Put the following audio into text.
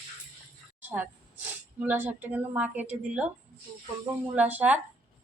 শাক, মূলা শাকটা কিন্তু মা কেটে দিল। তো করবো মূলা শাক।